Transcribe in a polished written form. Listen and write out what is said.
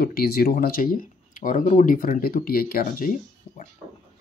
तो टी 0 होना चाहिए, और अगर वो डिफरेंट है तो टी I क्या आना चाहिए? 1।